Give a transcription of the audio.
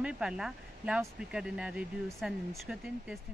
མའི་བར་ལ་ལའུཌ་སྤི་ཀར་རི་ནང་རེ་ཌིའོ་སན་ནིན་སྐྱོད་དིན། ཏེ་སྟིང་